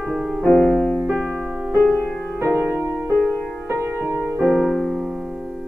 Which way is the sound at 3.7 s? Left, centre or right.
Right.